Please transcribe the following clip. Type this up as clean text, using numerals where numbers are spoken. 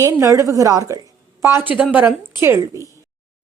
ஏன் நழுவுகிறார்கள்? ப. சிதம்பரம் கேள்வி.